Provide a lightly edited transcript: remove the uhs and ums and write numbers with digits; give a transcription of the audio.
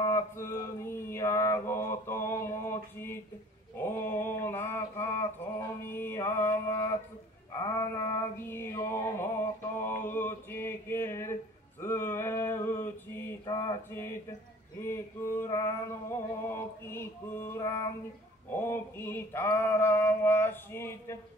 松にやごともちて、おなかとみあまつ、あなぎをもとうちけれ、つえうちたちて、いくらのきくらに起きたらわして。